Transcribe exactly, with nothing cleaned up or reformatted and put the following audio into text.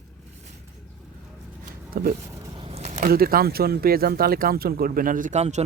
তবে যদি কাঞ্চন পেয়ে যান তাহলে কাঞ্চন করবেন, আর যদি কাঞ্চন।